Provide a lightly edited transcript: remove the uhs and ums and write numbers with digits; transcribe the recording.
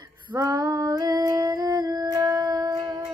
Falling in love.